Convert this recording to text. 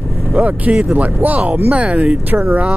Well, Keith is like, whoa, man. And he'd turn around.